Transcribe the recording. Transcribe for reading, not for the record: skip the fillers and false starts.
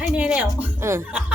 ให้แน่แล้ว เออ